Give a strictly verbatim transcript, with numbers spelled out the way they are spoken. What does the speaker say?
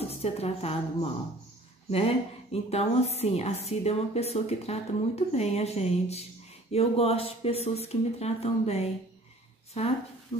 De ser tratado mal, né? Então, assim, a Cida é uma pessoa que trata muito bem a gente. E eu gosto de pessoas que me tratam bem, sabe?